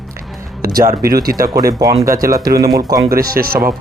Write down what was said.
যার বিরোধিতা করে বনগাঁ জেলা তৃণমূল কংগ্রেসের সভাপতি।